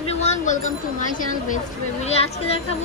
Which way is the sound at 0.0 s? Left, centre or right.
Left.